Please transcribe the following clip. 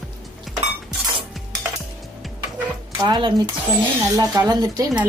பாலை மிக்ஸ் பண்ணி நல்லா கலந்துட்டு நல்லா.